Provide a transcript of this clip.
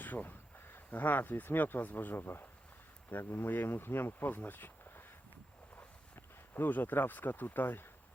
Aha, tu jest miotła zbożowa. Jakbym jej nie mógł poznać. Dużo trawska tutaj.